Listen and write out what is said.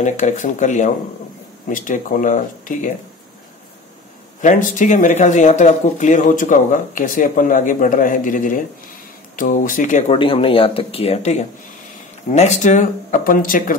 मैंने करेक्शन कर लिया हूँ, मिस्टेक होना ठीक है फ्रेंड्स, ठीक है। मेरे ख्याल से यहाँ तक आपको क्लियर हो चुका होगा कैसे अपन आगे बढ़ रहे हैं धीरे धीरे, तो उसी के अकॉर्डिंग हमने यहाँ तक किया है, ठीक है। नेक्स्ट अपन चेक करते।